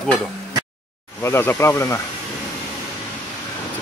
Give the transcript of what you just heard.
Воду. Вода заправлена.